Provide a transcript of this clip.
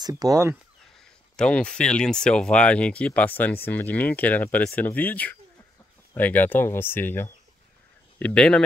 Participando. Então, um felino selvagem aqui passando em cima de mim, querendo aparecer no vídeo. Aí, gato, olha você aí, ó. E bem na minha